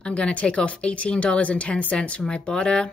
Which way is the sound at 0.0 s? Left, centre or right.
Left.